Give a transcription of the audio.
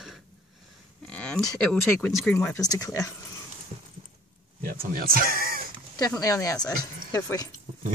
And it will take windscreen wipers to clear. Yeah, it's on the outside. Definitely on the outside, if we...